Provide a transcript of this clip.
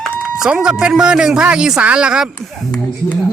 สมกับเป็นมือหนึ่งภาคอีสานล่ะครับ